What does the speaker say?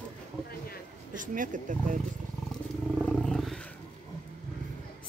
Потому что мякоть такая.